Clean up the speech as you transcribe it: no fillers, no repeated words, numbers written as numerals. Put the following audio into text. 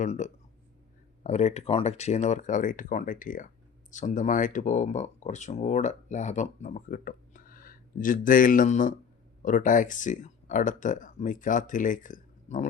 ഉണ്ട്. അവരായിട്ട് കോണ്ടാക്ട് ചെയ്യുന്നവർക്ക് അവരായിട്ട് കോണ്ടാക്ട് ചെയ്യാം. സ്വന്തമായിട്ട് പോകുമ്പോൾ കുറച്ചും കൂടെ ലാഭം നമുക്ക് കിട്ടും. ജിദ്ദയിൽ നിന്ന് ഒരു ടാക്സി അടുത്ത മിക്കാത്തിലേക്ക് നമ്മൾ.